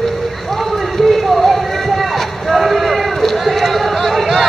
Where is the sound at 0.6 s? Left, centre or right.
Centre.